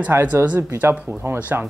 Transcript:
材则是比较普通的橡